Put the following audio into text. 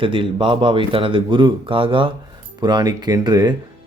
பாபாவை தனது குரு காகா புராணிக் என்று.